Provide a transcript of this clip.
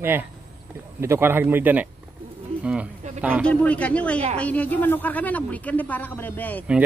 Nih, ditukar harga Meridan nih. Rajin bulikannya, wahini aja menukar, kami handak bulikan deh parak ke Barabai.